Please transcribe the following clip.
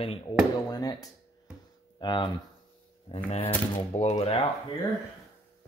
Any oil in it. And then we'll blow it out here.